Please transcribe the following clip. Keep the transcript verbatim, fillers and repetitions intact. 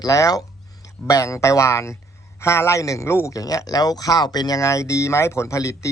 แล้ว แบ่งไปหว่านห้าไร่หนึ่งลูกอย่างเงี้ยแล้วข้าวเป็นยังไงดีไหมผลผลิตดี